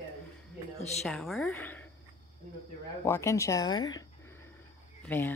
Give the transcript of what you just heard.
The shower, walk-in shower, van.